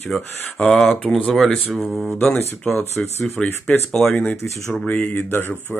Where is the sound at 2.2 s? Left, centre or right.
Centre.